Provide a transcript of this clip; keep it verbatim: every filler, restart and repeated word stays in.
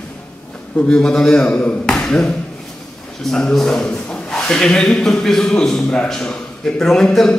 Proprio mataleato proprio. Eh? Ci sta. Perché c'hai tutto il peso tuo sul braccio. E per aumentare il